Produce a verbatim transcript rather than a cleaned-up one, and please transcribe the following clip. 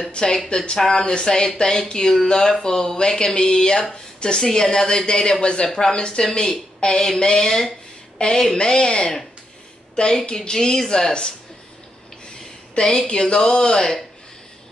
Take the time to say thank you, Lord, for waking me up to see another day that was a promise to me. Amen. Amen. Thank you, Jesus. Thank you, Lord.